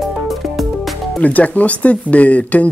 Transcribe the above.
Le diagnostic des